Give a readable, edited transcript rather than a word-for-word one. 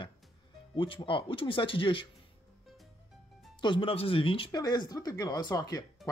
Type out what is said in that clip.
Últimos 7 dias. 2.920, beleza, tranquilo. Olha só aqui,